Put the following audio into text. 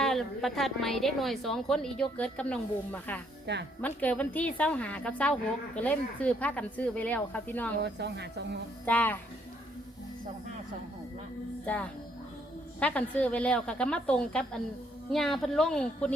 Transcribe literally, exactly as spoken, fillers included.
ประทัดใหม่เด็กน้อยสองคนอีโยเกิร์ตกับน้องบุมอะค่ะ จ้ะ มันเกิดวันที่เศร้าหากับเศร้าหกก็เลยซื้อผ้ากันซื้อไปแล้วค่ะพี่น้อง โอ้สองหาสองหก จ้า สองห้าสองหกละ จ้า ผ้ากันซื้อไปแล้วค่ะ ก็มาตรงกับอันยาเพิ่นลงผู้